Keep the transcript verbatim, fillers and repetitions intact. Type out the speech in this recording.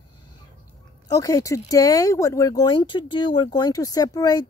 Okay, today what we're going to do, we're going to separate.